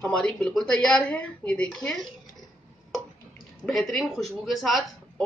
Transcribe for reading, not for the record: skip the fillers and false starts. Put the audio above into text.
हमारी बिल्कुल तैयार है। ये देखिए, बेहतरीन खुशबू के साथ।